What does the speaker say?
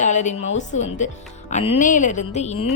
மவுசு வந்து அன்னையிலிருந்து.